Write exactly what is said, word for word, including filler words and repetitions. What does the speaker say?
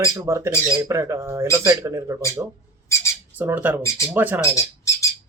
ಬರುತ್ತೆ ನಿಮಗೆ ಹೈಪರ್ ಎಲ್ಲೋ ಸೈಡ್ ಕಣ್ಣೀರುಗಳು ಬಂದು. ಸೊ ನೋಡ್ತಾ ಇರ್ಬೋದು, ತುಂಬ ಚೆನ್ನಾಗಿದೆ.